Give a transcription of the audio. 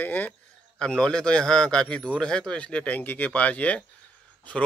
हैं। अब नौले तो यहाँ काफ़ी दूर है, तो इसलिए टैंकी के पास ये।